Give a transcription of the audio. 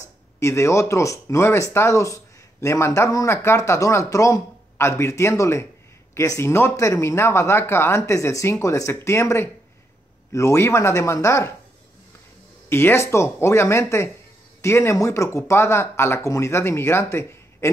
Y de otros 9 estados le mandaron una carta a Donald Trump advirtiéndole que si no terminaba DACA antes del 5 de septiembre, lo iban a demandar. Y esto, obviamente, tiene muy preocupada a la comunidad inmigrante.